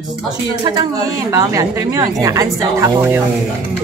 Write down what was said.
주인 사장님 마음에 안 들면 그냥 안 써요. 다 버려.